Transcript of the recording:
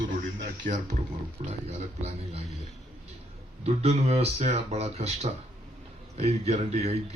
ರೋಡಿಂದ KR ಪುರಂವರೆಗೂ ಕೂಡ ಈಗಾಗಲೇ ಪ್ಲಾನಿಂಗ್ ಆಗಿದೆ. ದುಡ್ಡಿನ ವ್ಯವಸ್ಥೆ ಬಹಳ ಕಷ್ಟ. 5 ಗ್ಯಾರಂಟಿ 5.